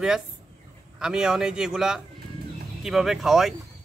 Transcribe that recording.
আমি এখন এই যে এগুলা কিভাবে খাওয়াই।